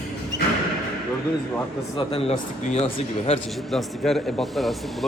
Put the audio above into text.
Gördüğünüz gibi arkası zaten lastik dünyası gibi. Her çeşit lastik, her ebatta lastik.